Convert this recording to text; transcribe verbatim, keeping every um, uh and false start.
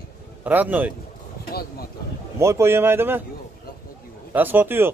Родной. Moy poy yemaydimi? Yo'q, расход yo'q. Расход i yo'q.